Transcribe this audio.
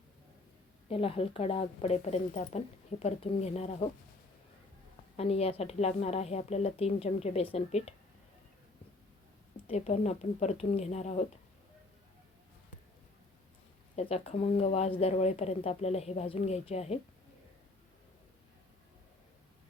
याला हलका डाग पडेपर्यंत आपण हे परतून घेणार आहोत. आणि यासाठी लागणार आहे आपल्याला 3 चमचे बेसन पीठ, ते पण आपण परतून घेणार आहोत. याचा खमंग वास दरवळेपर्यंत आपल्याला हे भाजून घ्यायचे आहे.